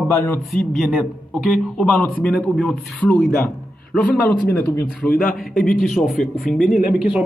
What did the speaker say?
Ba l yon ti byennèt, ok? Ou ba l yon ti byennèt oubyen yon ti Florida. Lè w fin ba l yon ti byennèt oubyen yon ti Florida, ebyen kisa w fè? Ou fin beni l, ebyen kisa w.